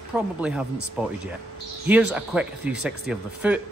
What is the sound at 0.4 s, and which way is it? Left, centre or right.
Speech, centre.